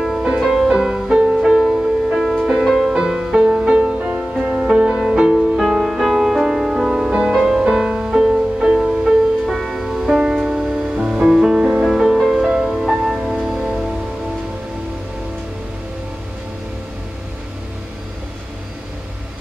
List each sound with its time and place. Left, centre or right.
0.4 s music: centre
9.5 s music: centre
10.1 s music: right
10.6 s music: centre
11.8 s music: centre